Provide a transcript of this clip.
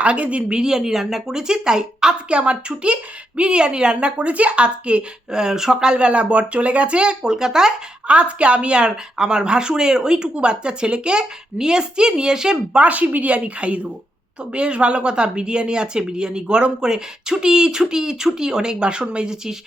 আগের দিন বিরিয়ানি রান্না করেছি, তাই আজকে আমার ছুটি। বিরিয়ানি রান্না করেছি আজকে। সকালবেলা বর চলে গেছে কলকাতায়। আজকে আমি আর আমার ভাসুরের ওইটুকু বাচ্চা ছেলেকে নিয়ে এসছি, নিয়ে এসে বাসি বিরিয়ানি খাইয়ে দেবো। তো বেশ ভালো কথা, বিরিয়ানি আছে, বিরিয়ানি গরম করে ছুটি ছুটি ছুটি, অনেক বাসন মেজেছিস।